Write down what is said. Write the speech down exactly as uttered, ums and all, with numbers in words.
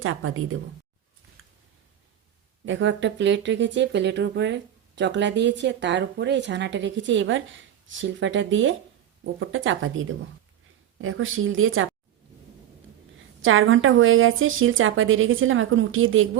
চাপা দিয়ে দেবো। দেখো একটা প্লেট রেখেছি, প্লেটের উপরে চকলা দিয়েছি, তার উপরে এই ছানাটা রেখেছি। এবার শিলপাটা দিয়ে ওপরটা চাপা দিয়ে দেবো। দেখো শিল দিয়ে চাপা, চার ঘন্টা হয়ে গেছে, শিল চাপা দিয়ে রেখেছিলাম, এখন উঠিয়ে দেখব।